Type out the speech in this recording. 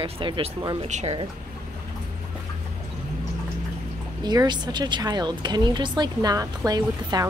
If they're just more mature. You're such a child. Can you just like not play with the fountain?